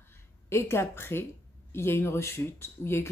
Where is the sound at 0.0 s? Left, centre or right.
Left.